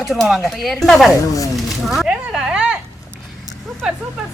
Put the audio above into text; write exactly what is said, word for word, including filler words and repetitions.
வச்சிருவோம் வாங்க. இந்த பாரு. Super super.